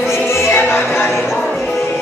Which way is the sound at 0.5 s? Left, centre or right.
Left.